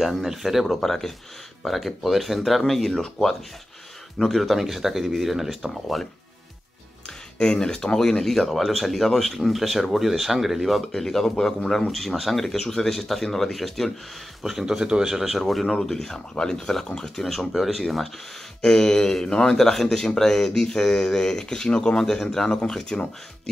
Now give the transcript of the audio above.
En el cerebro para que poder centrarme y en los cuádriceps. No quiero también que se tenga que dividir en el estómago, ¿vale? En el estómago y en el hígado, ¿vale? O sea, el hígado es un reservorio de sangre, el hígado puede acumular muchísima sangre. ¿Qué sucede si está haciendo la digestión? Pues que entonces todo ese reservorio no lo utilizamos, ¿vale? Entonces las congestiones son peores y demás. Normalmente la gente siempre dice es que si no como antes de entrenar no congestiono.